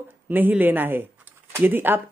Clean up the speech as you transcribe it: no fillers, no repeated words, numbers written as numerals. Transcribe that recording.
नहीं लेना है। यदि आप